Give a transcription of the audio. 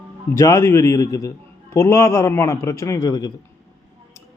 ஜாதி வெறி இருக்குது, பொருளாதாரமான பிரச்சனைகள் இருக்குது.